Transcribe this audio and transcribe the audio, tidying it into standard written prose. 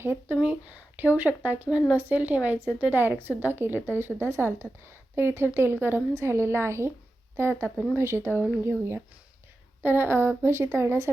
तुम्ही ठेवू शकता किंवा नसेल ठेवायचं तर डायरेक्टसुद्धा केले तरीसुद्धा चालतात. तर इथे तेल गरम झालेलं आहे, तर आता आपण भजी तळून घेऊया. तर भजी तळण्यासाठी.